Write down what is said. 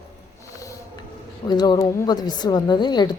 இதில் ஒரு 9 விசில் வந்தது எடுத்து.